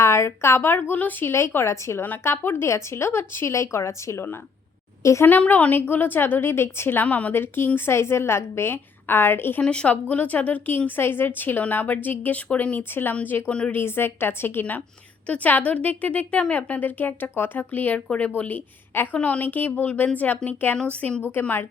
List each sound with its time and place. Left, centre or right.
0.0 s speech: left
1.3 s speech: left
5.0 s a woman's voice: left
5.4 s a woman's voice: centre; by 7.0 s left
7.0 s a woman's voice: left
7.3 s speech: left
9.6 s a woman's voice: centre
13.5 s speech: centre
13.7 s a woman's voice: left